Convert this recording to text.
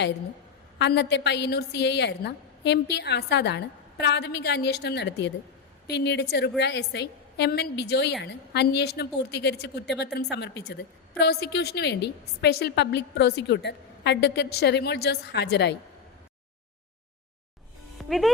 ആയിരുന്നു. അന്നത്തെ പയ്യന്നൂർ CI ആയിരുന്ന MP ആസാദാണ് പ്രാഥമിക അന്വേഷണം നടത്തിയത്. പിന്നീട് ചെറുപുഴ SI MN ബിജോയിയാണ് അന്വേഷണം പൂർത്തീകരിച്ച് കുറ്റപത്രം സമർപ്പിച്ചത്. പ്രോസിക്യൂഷനു വേണ്ടി special public prosecutor advocate Sherimol Jose ഹാജരായി.